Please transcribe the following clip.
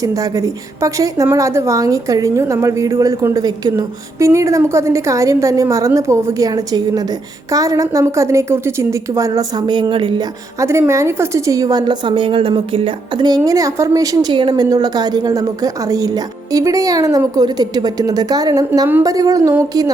ചിന്താഗതി. പക്ഷേ നമ്മൾ അത് വാങ്ങിക്കഴിഞ്ഞു, നമ്മൾ വീടുകളിൽ കൊണ്ട് വെക്കുന്നു. പിന്നീട് നമുക്കതിന്റെ കാര്യം തന്നെ മറന്നു പോവുകയാണ് ചെയ്യുന്നത്. കാരണം നമുക്കതിനെക്കുറിച്ച് ചിന്തിക്കുവാനുള്ള സമയങ്ങളില്ല, അതിനെ മാനിഫെസ്റ്റ് ചെയ്യുവാനുള്ള സമയങ്ങൾ നമുക്കില്ല, അതിനെ എങ്ങനെ അഫർമേഷൻ ചെയ്യണമെന്നുള്ള കാര്യങ്ങൾ നമുക്ക് അറിയില്ല. ഇവിടെയാണ് നമുക്കൊരു തെറ്റുപറ്റുന്നത്. കാരണം നമ്പറുകൾ നോക്കി.